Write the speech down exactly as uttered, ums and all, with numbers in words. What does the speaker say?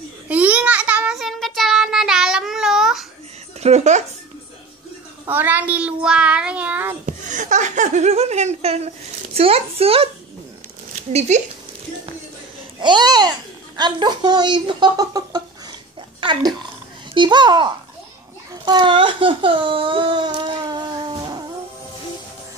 Ih, nggak tak masukin ke celana dalam loh. Terus? Orang di luarnya. Aduh, nenek. Suat, suat. Dipi? Eh, aduh, ibu. Aduh, ibu. Ah.